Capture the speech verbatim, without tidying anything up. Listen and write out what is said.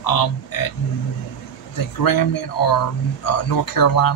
Um, at I think Grambling or uh, North Carolina.